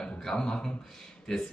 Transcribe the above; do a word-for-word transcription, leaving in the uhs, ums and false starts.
Programm machen, das